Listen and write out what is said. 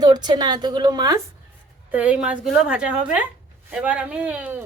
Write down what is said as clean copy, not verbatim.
ধরছে না এতগুলো মাছ, তো এই মাছগুলো ভাজা হবে। এবার আমি